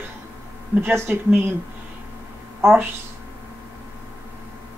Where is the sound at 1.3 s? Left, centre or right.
Right.